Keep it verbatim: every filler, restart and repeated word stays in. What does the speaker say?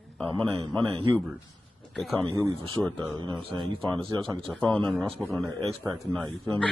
Uh, my name, my name Hubert. They call me Hubie for short, though. You know what I'm saying? You find us here. I'm trying to get your phone number. I'm smoking on that X-Pack tonight. You feel me?